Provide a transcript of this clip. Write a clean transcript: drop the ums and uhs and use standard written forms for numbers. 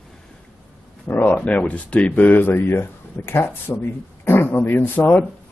Alright, now we'll just deburr the cuts on the on the inside.